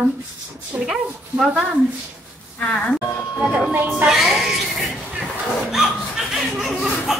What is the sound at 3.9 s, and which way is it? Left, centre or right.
Speech, centre.